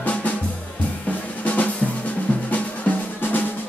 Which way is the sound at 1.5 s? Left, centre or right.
Centre.